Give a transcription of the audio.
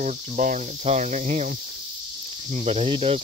Towards the barn that's hollering at him, but he does.